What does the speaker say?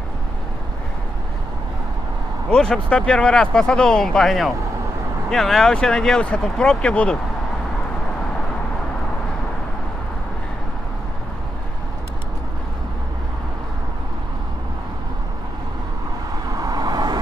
Лучше бы 101 раз по Садовому погонял. Не, ну я вообще надеялся, тут пробки будут.